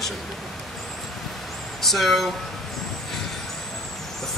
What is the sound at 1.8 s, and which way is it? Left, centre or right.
Speech, centre.